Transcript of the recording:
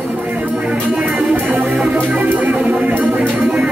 (no speech)